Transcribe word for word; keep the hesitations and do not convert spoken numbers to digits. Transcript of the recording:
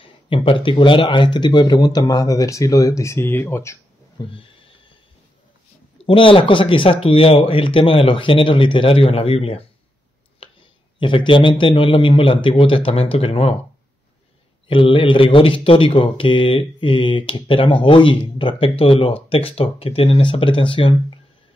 En particular a este tipo de preguntas más desde el siglo dieciocho. Uh-huh. Una de las cosas que se ha estudiado es el tema de los géneros literarios en la Biblia. Y efectivamente no es lo mismo el Antiguo Testamento que el Nuevo. El, el rigor histórico que, eh, que esperamos hoy respecto de los textos que tienen esa pretensión.